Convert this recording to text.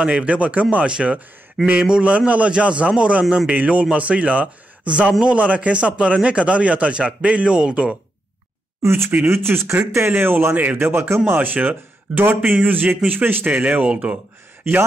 Evde bakım maaşı memurların alacağı zam oranının belli olmasıyla zamlı olarak hesaplara ne kadar yatacak belli oldu. 3340 TL olan evde bakım maaşı 4175 TL oldu.